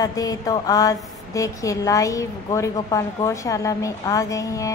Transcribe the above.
तो आज देखिए लाइव गौरी गोपाल गौशाला में आ गए हैं।